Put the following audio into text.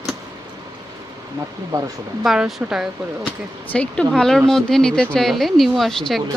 মাত্র 1200 টাকা। 1200 টাকা করে। ওকে, আচ্ছা, একটু ভালোর মধ্যে নিতে চাইলে নিউ আসছে একদম।